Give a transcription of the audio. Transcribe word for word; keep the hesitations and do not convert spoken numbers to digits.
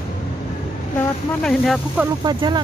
Lewat mana ini? Aku kok lupa jalan.